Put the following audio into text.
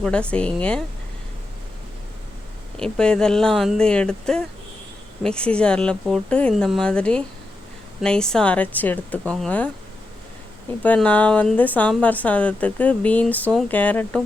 கூட செய்யுங்க. இப்போ இதெல்லாம் வந்து எடுத்து மிக்ஸி ஜாரில் போட்டு இந்த மாதிரி நைஸாக அரைச்சி எடுத்துக்கோங்க. இப்போ நான் வந்து சாம்பார் சாதத்துக்கு பீன்ஸும் கேரட்டும்.